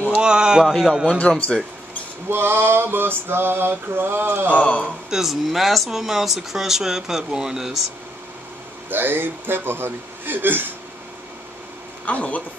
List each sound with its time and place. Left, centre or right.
0.2 s speech: centre
1.0 s speech: left
2.2 s male singing: right
4.5 s speech: left
5.1 s speech: centre
8.9 s male singing: right
12.1 s speech: left